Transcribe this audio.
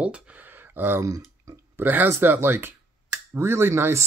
But it has that like really nice